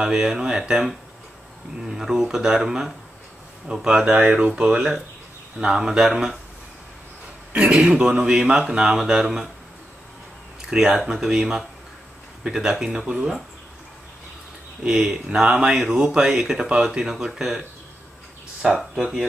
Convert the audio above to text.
අනුව ඇතැම් රූප ධර්ම උපාදාය රූපවල නාම ධර්ම ගොනු වීමක්, නාම ධර්ම ක්‍රියාත්මක වීමක් අපිට දකින්න පුළුවන්. ඒ නාමයි රූපයි එකට පවතිනකොට සත්ව කියලා.